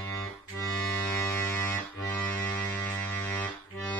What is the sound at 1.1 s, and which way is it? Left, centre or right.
Music, centre.